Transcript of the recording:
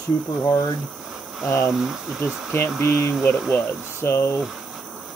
Super hard. It just can't be what it was. So.